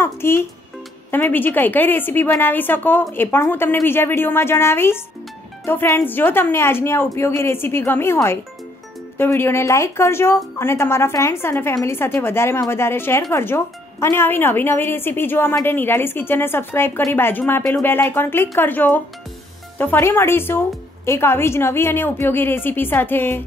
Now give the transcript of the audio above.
મગથી તમે બીજી કઈ કઈ રેસીપી બનાવી શકો એ પણ હું તમને બીજા વિડીયોમાં જણાવીશ. તો ફ્રેન્ડ્સ, જો તમને આજની આ ઉપયોગી રેસીપી ગમી હોય તો વિડીયોને લાઇક કરજો અને તમારા ફ્રેન્ડ્સ અને ફેમિલી સાથે વધારેમાં વધારે શેર કરજો. અને આવી નવી નવી રેસીપી જોવા માટે નિરાલીસ કિચનને સબસ્ક્રાઇબ કરી બાજુમાં આપેલું bell icon click કરજો. તો ફરી મળીશું એક આવી જ નવી અને ઉપયોગી રેસીપી સાથે.